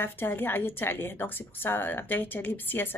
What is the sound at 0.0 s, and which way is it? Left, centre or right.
A woman's voice, left.